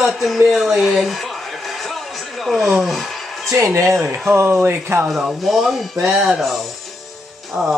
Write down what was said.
Not the million. $5,000. Oh, Jane Haley, holy cow, the long battle.